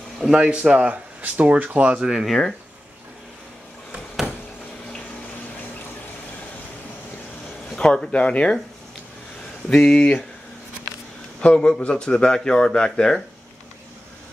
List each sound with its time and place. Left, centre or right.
0.2 s speech: centre
2.0 s speech: centre
2.2 s speech: centre
7.7 s a man's voice: centre
9.7 s a man's voice: centre
11.4 s a man's voice: centre